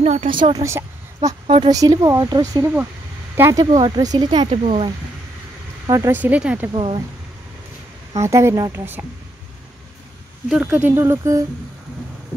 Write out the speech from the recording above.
Autorickshaw autorickshaw വാ, ഓട്ടോറിക്ഷയിൽ പോ, ഓട്ടോറിക്ഷയിൽ പോ, ടാറ്റ പോ, ഓട്ടോറിക്ഷയിൽ ടാറ്റ പോവാൻ, ഓട്ടോറിക്ഷയിൽ ടാറ്റ പോവാൻ. അതാ വരുന്ന ഓട്ടോറിക്ഷ. ഇതെടുക്കതിന്റെ ഉള്ളിക്ക്.